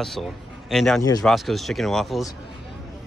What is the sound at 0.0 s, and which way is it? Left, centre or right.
A man's voice, centre.